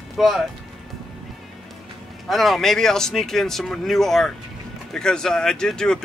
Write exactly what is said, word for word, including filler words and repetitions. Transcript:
But I don't know, maybe I'll sneak in some new art, because I did do a